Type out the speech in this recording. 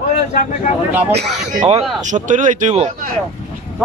আমার 70 যাইতে হইব।